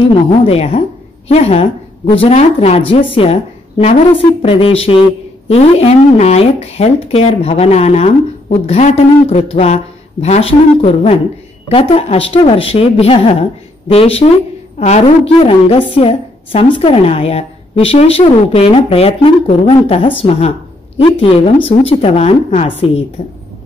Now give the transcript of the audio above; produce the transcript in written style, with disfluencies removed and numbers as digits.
महोदयः ह्यः गुजरात राज्यस्य नवरसि प्रदेशे AM Nayak health care भवनानाम् उद्घाटनं कृत्वा भाषणं कुर्वन् गत 8 वर्षेभ्यः देशे आरोग्यरङ्गस्य संस्करणाय विशेषरूपेण प्रयत्नं कुर्वन्तः स्मः इत्येवं सूचितवान् आसीत्।